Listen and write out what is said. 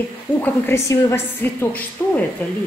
О, какой красивый у вас цветок. Что это, Лида?